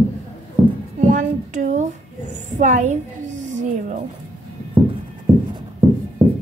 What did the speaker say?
1250.